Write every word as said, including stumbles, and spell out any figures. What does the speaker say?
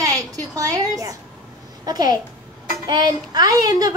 Okay, two players? Yeah. Okay. And I am the